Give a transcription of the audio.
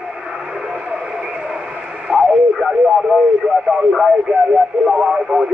Allez, salut André, 73, merci de m'avoir répondu.